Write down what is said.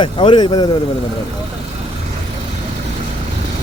ഒരു കൈ മതി മതി മതി മതി മതി മതി.